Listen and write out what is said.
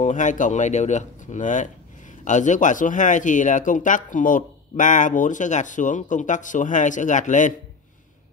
Hai cổng này đều được. Đấy. Ở dưới quả số 2 thì là công tắc 1, 3, 4 sẽ gạt xuống, công tắc số 2 sẽ gạt lên.